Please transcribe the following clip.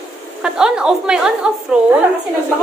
Kat on off, may on off ron. Kasi nagbaho.